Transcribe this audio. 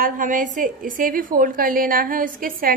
हमें इसे भी फोल्ड कर लेना है। इसके सेंटर।